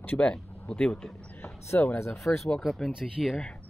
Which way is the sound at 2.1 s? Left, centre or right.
Centre.